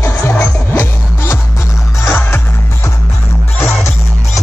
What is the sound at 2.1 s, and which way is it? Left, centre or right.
Music, left.